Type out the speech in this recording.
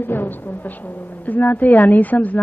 Знала, что он пошел на войну. Znate, ja nisam znala.